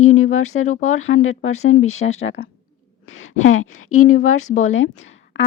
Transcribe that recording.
ইউনিভার্সের উপর 100% বিশ্বাস রাখা। হ্যাঁ, ইউনিভার্স বলে।